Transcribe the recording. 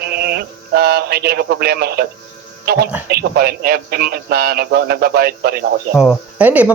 Medyo nagka-problema, sir. So, continuous ko pa rin. Every month na nagbabayad pa rin ako, sir. Oo. Eh, hindi.